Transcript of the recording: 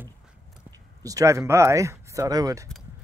Was driving by, thought I would